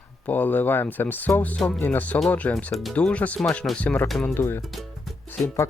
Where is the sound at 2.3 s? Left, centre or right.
Left.